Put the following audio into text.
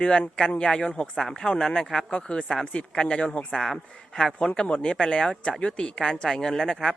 ดือนกันยายน 63 เท่านั้นนะครับ ก็คือ 30 กันยายน 63 หากพ้นกำหนดนี้ไปแล้วจะยุติการจ่ายเงินแล้วนะครับ